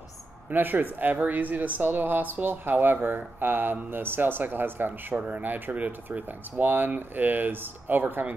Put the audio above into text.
I'm not sure it's ever easy to sell to a hospital. However, the sales cycle has gotten shorter, and I attribute it to three things. One is overcoming